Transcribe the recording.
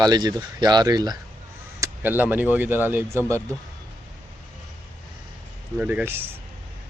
ಕಾಲೇಜಿದು ಯಾರೂ ಇಲ್ಲ, ಎಲ್ಲ ಮನೆಗೆ ಹೋಗಿದ್ದಾರೆ ಅಲ್ಲಿ ಎಕ್ಸಾಮ್ ಬರೆದು. ನೋಡಿ ಗೈಸ್.